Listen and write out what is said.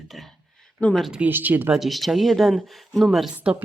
Numer 221, numer 100.